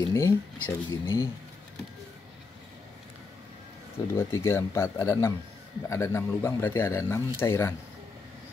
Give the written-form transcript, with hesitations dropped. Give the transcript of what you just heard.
Ini bisa begini. 1, 2, 3, 4, ada 6. Ada 6 lubang, berarti ada 6 cairan.